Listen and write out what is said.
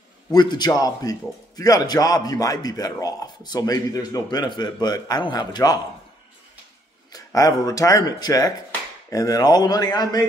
With the job people. If you got a job, you might be better off. So maybe there's no benefit, but I don't have a job. I have a retirement check, and then all the money I make